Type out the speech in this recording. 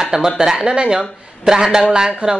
តមុត្តរៈហ្នឹងណាញោម ត្រាស់ដឹងឡើងក្នុង